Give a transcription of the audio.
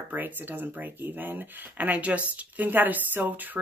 Breaks, it doesn't break even. And I just think that is so true.